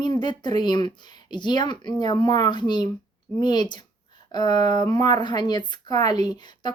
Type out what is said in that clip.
Д3, є магній, медь, марганець, калій.